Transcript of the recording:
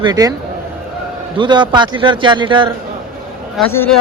भेटेन. दूध 5 litre, 4 litre असे.